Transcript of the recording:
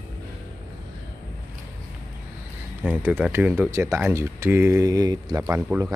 Nah, itu tadi untuk cetakan Yudi 80.